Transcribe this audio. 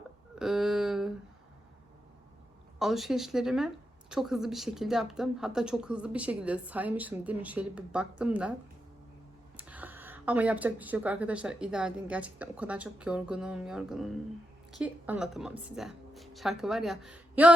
Alışverişlerimi çok hızlı bir şekilde yaptım. Hatta çok hızlı bir şekilde saymışım, değil mi? Şöyle bir baktım da. Ama yapacak bir şey yok arkadaşlar. İdare edin. Gerçekten o kadar çok yorgunum, yorgunum ki anlatamam size. Şarkı var ya.